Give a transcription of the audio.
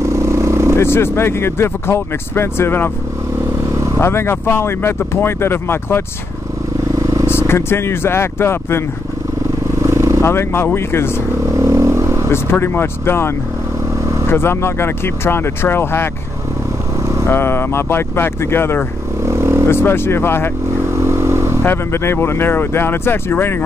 It's just making it difficult and expensive, and I think I finally met the point that if my clutch continues to act up, then I think my week is pretty much done, because I'm not going to keep trying to trail hack my bike back together, especially if I haven't been able to narrow it down. It's actually raining.